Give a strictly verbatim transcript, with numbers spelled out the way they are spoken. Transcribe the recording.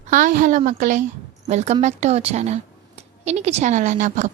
Hi hello மக்களே, welcome back to our channel. இன்றைக்கி சேனலில் என்ன பார்க்க?